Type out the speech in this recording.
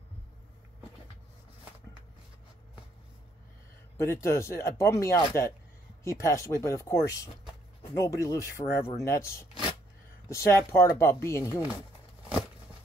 But it does. It bummed me out that he passed away. But of course, nobody lives forever. And that's the sad part about being human.